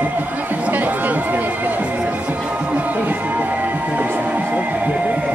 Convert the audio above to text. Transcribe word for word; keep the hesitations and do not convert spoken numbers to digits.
Escalade, escalade, escalade, escalade.